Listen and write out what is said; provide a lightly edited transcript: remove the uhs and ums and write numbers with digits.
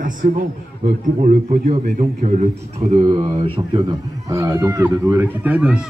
Classement pour le podium et donc le titre de championne donc de Nouvelle-Aquitaine.